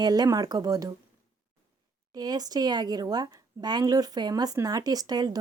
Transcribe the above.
ಮಾಡ್ಕೋಬೋದು. ಟೇಸ್ಟಿಯಾಗಿರುವ ಬ್ಯಾಂಗ್ಳೂರ್ ಫೇಮಸ್ ನಾಟಿ ಸ್ಟೈಲ್.